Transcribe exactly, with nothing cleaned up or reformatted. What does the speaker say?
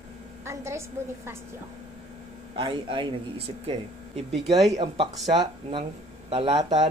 Andres Bonifacio. Ay, ay, nag-iisip ka eh. Ibigay ang paksa ng talata.